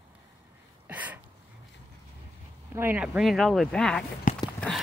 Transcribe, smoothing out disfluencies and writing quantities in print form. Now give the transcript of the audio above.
Why not bringing it all the way back?